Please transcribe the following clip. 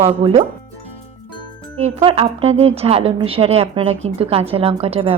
কোয়াগুলো। এরপর আপনাদের ঝাল অনুসারে আপনারা কিন্তু কাঁচা লঙ্কাটা।